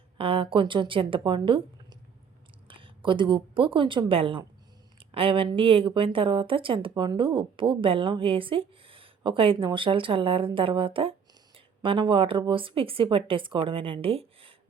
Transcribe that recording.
కొంచెం చింతపండు, కొద్దిగా ఉప్పు, కొంచెం బెల్లం. అవన్నీ వేగిపోయిన తర్వాత చింతపండు, ఉప్పు, బెల్లం వేసి ఒక 5 నిమిషాలు చల్లారిన తర్వాత మనం వాటర్ పోసి మిక్సీ పట్టేసుకోవడమేనండి.